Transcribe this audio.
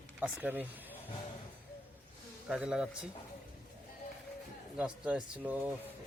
আজকে আমি কাজে লাগাচ্ছি। গাছটা এসেছিলো।